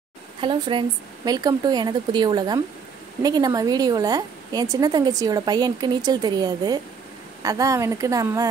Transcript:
Hello friends, welcome to எனது புதிய உலகம். இன்றைக்கி நம்ம வீடியோவில் என் சின்ன தங்கச்சியோட பையனுக்கு நீச்சல் தெரியாது. அதான் அவனுக்கு நம்ம